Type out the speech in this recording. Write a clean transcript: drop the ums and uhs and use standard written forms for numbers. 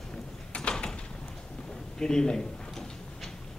Good evening.